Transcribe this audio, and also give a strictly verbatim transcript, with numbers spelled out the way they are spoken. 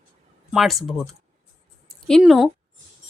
ಮಾಡಿಸಬಹುದು. ಇನ್ನು.